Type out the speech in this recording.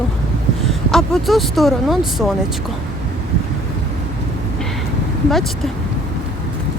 А по ту сторону он сонечко. Бачите?